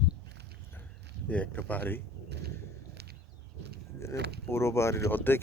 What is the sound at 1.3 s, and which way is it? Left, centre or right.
Speech, centre.